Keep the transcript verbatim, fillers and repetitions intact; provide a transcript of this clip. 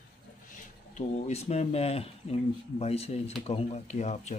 तो इसमें मैं इन भाई से इनसे कहूँगा कि आप जो।